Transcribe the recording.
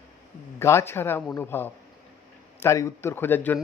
গা ছাড়া মনোভাব? তারই উত্তর খোঁজার জন্য।